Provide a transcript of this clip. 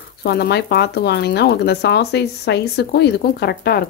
So அந்த மாதிரி பார்த்து வாங்கினீங்கன்னா உங்களுக்கு இந்த சாசேஜ் சைஸுக்கும் இதுக்கும் கரெக்டாக இருக்கும்.